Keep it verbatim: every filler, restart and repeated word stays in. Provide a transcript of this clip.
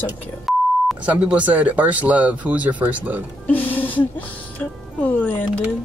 So cute. Some people said first love. Who's your first love? Landon.